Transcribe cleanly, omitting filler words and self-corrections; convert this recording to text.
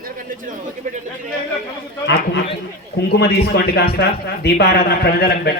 ఆ కుంకుమ తీసుకోండి కాస్త, దీపారాధన ప్రమిదలకు.